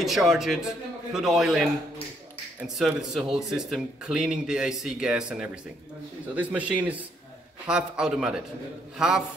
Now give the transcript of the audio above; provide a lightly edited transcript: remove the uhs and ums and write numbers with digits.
Recharge it, put oil in, and service the whole system, cleaning the AC gas and everything. So this machine is half automated, half.